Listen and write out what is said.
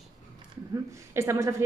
Estamos.